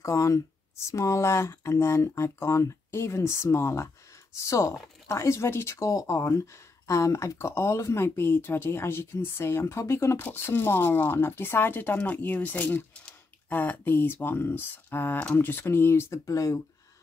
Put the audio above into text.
Gone smaller, and then I've gone even smaller. So that is ready to go on. I've got all of my beads ready, as you can see. I'm probably going to put some more on. I've decided I'm not using these ones. I'm just going to use the blue.